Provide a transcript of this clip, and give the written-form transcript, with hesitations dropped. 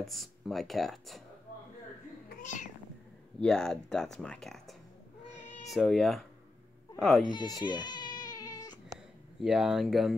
That's my cat. Yeah, that's my cat. So yeah. Oh, you can see her. Yeah, I'm gonna